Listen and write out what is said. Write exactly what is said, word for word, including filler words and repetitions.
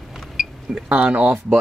The on-off button.